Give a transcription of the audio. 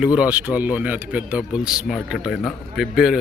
తెలుగు రాష్ట్రాల్లోనే అతిపెద్ద bulls market అయిన పెబ్బేరు.